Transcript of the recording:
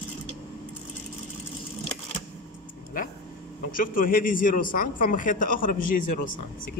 Voilà. Donc شفتوا هذه 0.5، فما خيطه أخرى باش تجي 0.5. C'est.